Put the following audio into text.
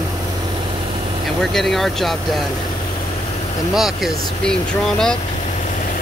And we're getting our job done. The muck is being drawn up.